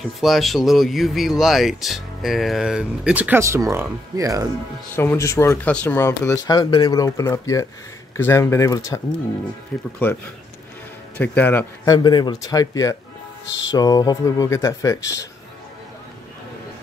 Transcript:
Can flash a little UV light, and it's a custom ROM. Yeah, someone just wrote a custom ROM for this. Haven't been able to open up yet because I haven't been able to type. Ooh, paperclip. Take that out. Haven't been able to type yet, so hopefully we'll get that fixed.